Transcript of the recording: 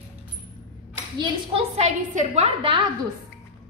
E eles conseguem ser guardados.